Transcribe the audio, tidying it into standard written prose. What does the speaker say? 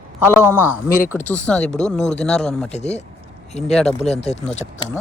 Hello అమ్మ, మీరు ఇక్కడ చూస్తున్నది ఇప్పుడు 100 దినార్లు అనమాట. ఇది ఇండియా డబ్బులు ఎంత అవుతుందో చెప్తాను.